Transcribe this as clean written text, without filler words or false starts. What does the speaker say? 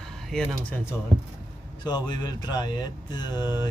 Yan ang sensor. So we will try it.